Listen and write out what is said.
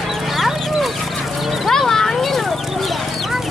Wah, wangi loh.